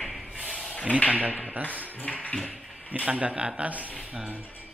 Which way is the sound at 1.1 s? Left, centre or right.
Right.